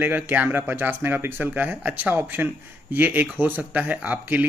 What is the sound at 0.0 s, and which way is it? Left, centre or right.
Speech, right.